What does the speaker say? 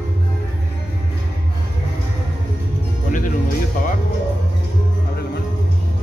Ponete los nudillos para abajo. Abre la mano.